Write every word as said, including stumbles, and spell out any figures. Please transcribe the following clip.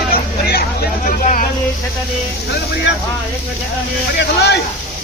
છેતાલીસ, છેતાલીસ, હા, એક છેતાલીસ.